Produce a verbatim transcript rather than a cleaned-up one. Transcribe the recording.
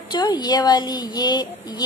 जो ये वाली ये ये।